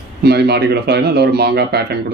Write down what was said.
இந்த மாதிரி மாடிக்குள்ள ஃபுல்லாக நல்ல ஒரு மாங்காய் பேட்டர்ன்.